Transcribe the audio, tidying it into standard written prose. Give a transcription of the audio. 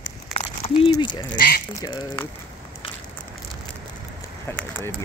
Here we go. Here we go. Hello, baby.